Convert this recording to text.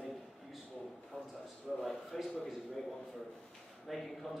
Make useful contacts as well. Like Facebook is a great one for making contacts.